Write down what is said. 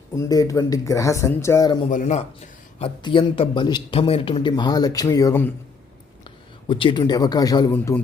ఉండేటువంటి గ్రహ సంచారము వలన అత్యంత బలిష్టమైనటువంటి మహాలక్ష్మి యోగం వచ్చేటువంటి అవకాశాలు ఉంటూ.